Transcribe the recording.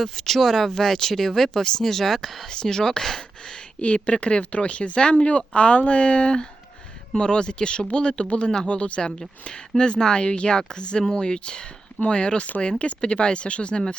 Вчора ввечері випав сніжок і прикрив трохи землю, але морози ті, що були, то були на голу землю. Не знаю, як зимують мої рослинки. Сподіваюся, що з ними